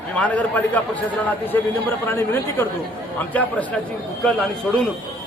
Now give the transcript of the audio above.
मी महानगरपालिका प्रशासनाला अतिशय विनम्रपणाने विनंती करतो, आमच्या प्रश्नाची उकल आणि सोडवणूक.